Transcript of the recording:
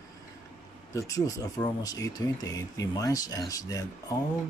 The truth of Romans 8:28 reminds us that all